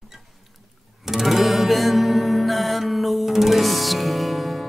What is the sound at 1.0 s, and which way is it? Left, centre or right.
Music, centre.